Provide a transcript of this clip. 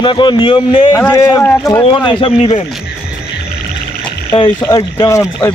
আপনার কোনো নিয়ম নেই যে ফোন এসব নিবেন। এই।